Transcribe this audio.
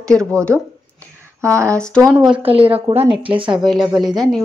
ಇರ್ಬೋದು. ಸ್ಟೋನ್ ವರ್ಕಲ್ಲಿರೋ ಕೂಡ necklace available ಇದೆ. ನೀವು.